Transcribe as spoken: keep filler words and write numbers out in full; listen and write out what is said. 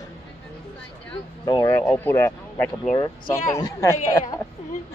Don't worry, I'll put a like a blur something. Yeah, yeah, yeah, yeah.